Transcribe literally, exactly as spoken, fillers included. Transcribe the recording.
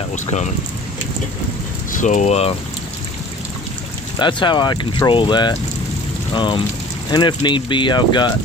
That was coming. So uh, that's how I control that. Um, and if need be, I've got